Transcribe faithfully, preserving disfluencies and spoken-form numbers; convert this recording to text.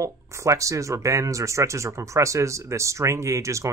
Flexes or bends or stretches or compresses, this strain gauge is going